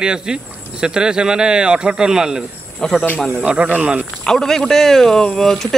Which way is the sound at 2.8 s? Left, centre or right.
Centre.